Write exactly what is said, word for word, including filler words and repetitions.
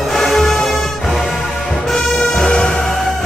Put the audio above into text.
(no speech)